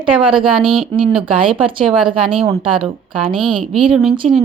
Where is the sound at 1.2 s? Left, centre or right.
Right.